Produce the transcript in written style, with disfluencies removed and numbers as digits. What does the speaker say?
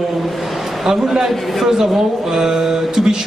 I would like, first of all, to be sure.